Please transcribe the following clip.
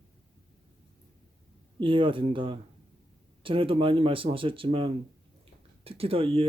이해가 된다. 전에도 많이 말씀하셨지만 특히 더.